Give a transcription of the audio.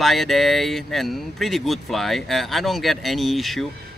Fly a day and pretty good fly. I don't get any issue.